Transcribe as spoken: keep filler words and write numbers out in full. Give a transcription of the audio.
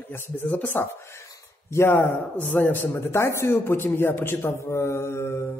Я собі це записав. Я зайнявся медитацією, потім я прочитав.